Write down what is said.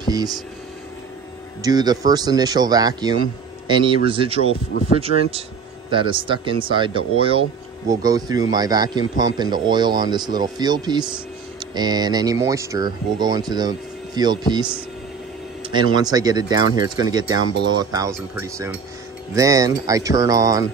Piece, do the first initial vacuum. Any residual refrigerant that is stuck inside the oil will go through my vacuum pump and the oil on this little Fieldpiece, and any moisture will go into the Fieldpiece. And once I get it down here, it's going to get down below 1,000 pretty soon. Then I turn on